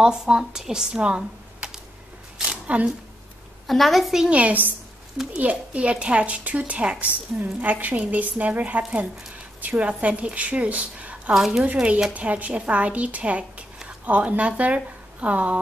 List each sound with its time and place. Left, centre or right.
0.0 s speech: centre
2.3 s a sound: centre
3.6 s a woman's voice: centre
4.3 s a woman's voice: right
11.3 s a woman's voice: centre
11.6 s speech: right